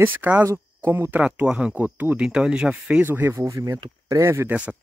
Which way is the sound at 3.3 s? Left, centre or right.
Right.